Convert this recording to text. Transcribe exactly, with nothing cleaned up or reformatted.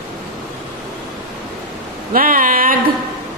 વાઘ.